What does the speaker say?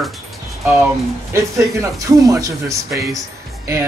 It's taking up too much of his space, and